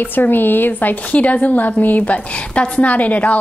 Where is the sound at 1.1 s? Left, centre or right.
Left.